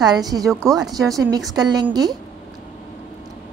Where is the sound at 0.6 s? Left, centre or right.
Centre.